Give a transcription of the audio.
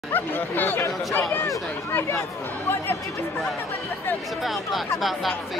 You look at your child on stage and you love them and you want them to do well. It's about that feeling.